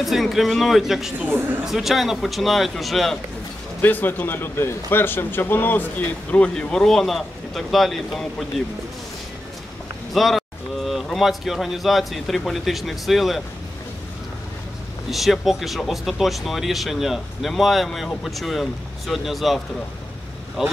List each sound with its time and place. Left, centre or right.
0.0 s speech: centre
3.8 s a man's voice: left
6.5 s speech: centre
10.1 s speech: centre
15.0 s speech: centre